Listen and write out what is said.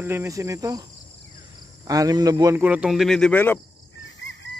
Linisin ito. 6 na buwan ko na itong dinidevelop.